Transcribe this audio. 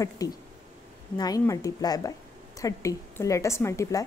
30, 9 multiply by 30। तो let us multiply.